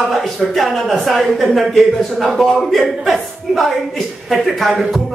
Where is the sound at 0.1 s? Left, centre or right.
Centre.